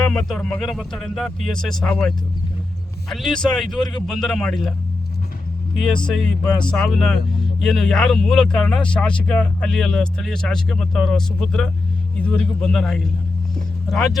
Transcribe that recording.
ಮತ್ತು ಅವ್ರ ಮಗನ ಒತ್ತಡದಿಂದ PSI ಸಾವಾಯಿತು. ಅಲ್ಲಿ ಸಹ ಇದುವರೆಗೂ ಬಂಧನ ಮಾಡಿಲ್ಲ. PSI ಸಾವಿನ ಏನು ಯಾರು ಮೂಲ ಕಾರಣ, ಶಾಸಕ, ಅಲ್ಲಿ ಸ್ಥಳೀಯ ಶಾಸಕ ಮತ್ತು ಅವರ ಸುಪುತ್ರ ಇದುವರೆಗೂ ಬಂಧನ ಆಗಿಲ್ಲ. ರಾಜ್ಯ.